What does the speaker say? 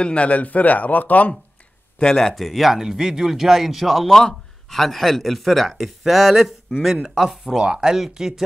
وصلنا للفرع رقم 3، يعني الفيديو الجاي إن شاء الله حنحل الفرع الثالث من أفرع الكتاب.